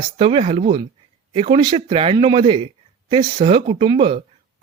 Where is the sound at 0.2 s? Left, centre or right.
Right.